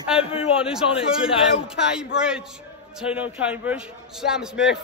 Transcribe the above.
Everyone is on it today. 2-0 Cambridge. 2-0 Cambridge. Sam Smith.